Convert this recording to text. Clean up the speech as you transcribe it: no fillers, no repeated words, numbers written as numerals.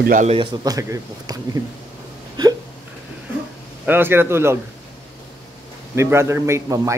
Maglalayas na talaga yung putang ina. Ano oras ka natulog? May brother mate mo, Mike.